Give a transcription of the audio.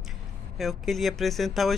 É o que ele ia apresentar hoje.